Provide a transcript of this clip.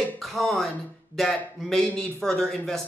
A con that may need further investigation.